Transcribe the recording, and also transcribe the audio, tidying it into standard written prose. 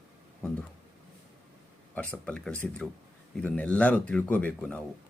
ಒಂದು ವಾಟ್ಸಪ್ಪಲ್ಲಿ ಕಳಿಸಿದ್ರು. ಇದನ್ನೆಲ್ಲರೂ ತಿಳ್ಕೋಬೇಕು ನಾವು.